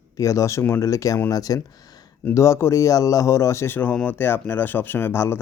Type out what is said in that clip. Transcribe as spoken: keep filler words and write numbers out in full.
প্রিয় দর্শক মণ্ডলী, কেমন আছেন? দোয়া করি আল্লাহর অশেষ রহমতে আপনারা সবসময় ভালো।